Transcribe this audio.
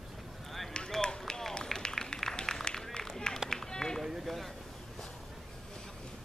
All right, here we go. There you go, you're good.